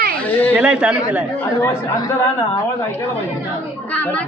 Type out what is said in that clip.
केलाय, चालू केलाय. अरे वा, शांत राहा ना, आवाज ऐकायला पाहिजे ना.